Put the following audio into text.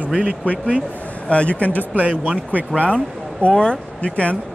Really quickly. You can just play one quick round, or you can